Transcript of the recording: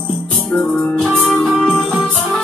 (no speech)